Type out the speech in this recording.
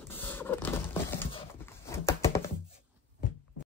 (no speech)